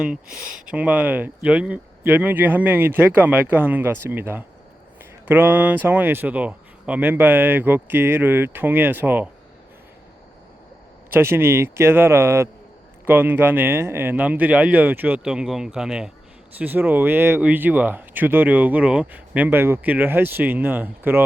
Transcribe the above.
정말 10명 중에 한 명이 될까 말까 하는 것 같습니다. 그런 상황에서도 맨발 걷기를 통해서 자신이 깨달았건 간에 남들이 알려주었던 건 간에 스스로의 의지와 주도력으로 맨발 걷기를 할 수 있는 그런.